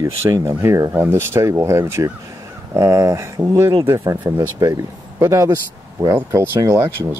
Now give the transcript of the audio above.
You've seen them here on this table, haven't you? A little different from this baby. But now this, well, the Colt single action was